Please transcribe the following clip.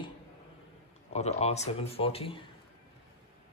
Or the R740.